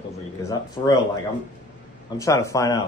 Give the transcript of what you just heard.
over here. Because for real, like, I'm trying to find out.